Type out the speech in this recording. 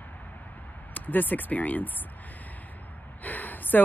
This experience. So